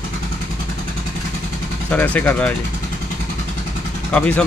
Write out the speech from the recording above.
Sir ऐसे कर रहा है ये। काफ़ी समय।